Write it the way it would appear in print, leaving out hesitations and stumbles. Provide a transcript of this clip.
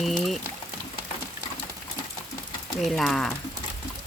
นี้ เวลา